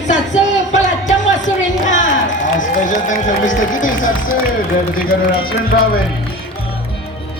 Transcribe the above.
สัตย์ซื่อปลัดจังหวัดสุรินทร์ค่ะ Our special thanks to Mr. Kitty Satsu, Deputy Governor of Surin Province.